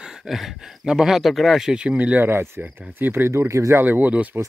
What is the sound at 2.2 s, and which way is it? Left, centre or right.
Speech, right.